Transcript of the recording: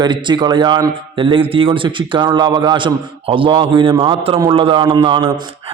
കരിച്ച് കളയാൻ അല്ലെങ്കിൽ തീ കൊണ്ട് ശിക്ഷിക്കാനുള്ള അവകാശം അള്ളാഹുവിനെ മാത്രമുള്ളതാണെന്നാണ്.